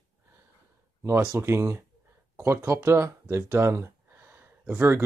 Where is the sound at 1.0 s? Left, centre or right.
Right.